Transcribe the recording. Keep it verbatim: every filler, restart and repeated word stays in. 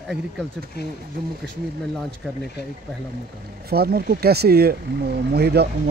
Agriculture को जम्मू कश्मीर में launch करने का एक पहला मौका मिला। फार्मर को कैसे ये मुहैया?